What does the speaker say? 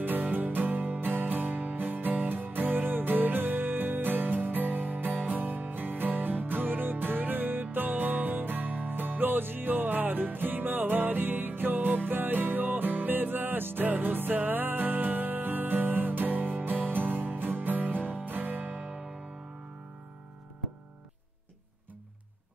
ぐるぐるくるくると路地を歩き回り、教会を目指したのさ。